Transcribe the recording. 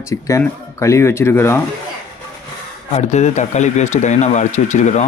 Chicken கழுவி வச்சுருக்கிறோம். அடுத்தது தக்காளி பேஸ்ட்டு தனியாக நம்ம அரைச்சி வச்சுருக்கிறோம்.